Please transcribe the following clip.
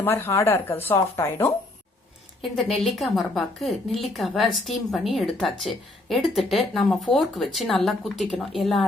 மாதிரி ஹார்டாக இருக்காது, சாஃப்ட் ஆகிடும். இந்த நெல்லிக்காய் மொரப்பாக்கு நெல்லிக்காவை ஸ்டீம் பண்ணி எடுத்தாச்சு. எடுத்துட்டு நம்ம ஃபோர்க் வச்சு நல்லா குத்திக்கணும். எல்லா